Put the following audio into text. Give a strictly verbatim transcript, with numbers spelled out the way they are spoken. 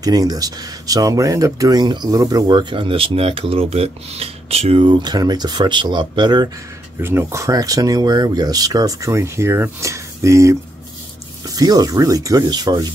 Getting this. So I'm gonna end up doing a little bit of work on this neck a little bit to kind of make the frets a lot better. There's no cracks anywhere. We got a scarf joint here. The feel is really good as far as